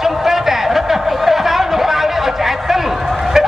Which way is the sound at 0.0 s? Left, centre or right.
Centre.